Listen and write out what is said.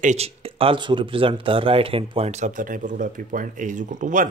H also represent the right hand points of the neighborhood of a point a is equal to 1.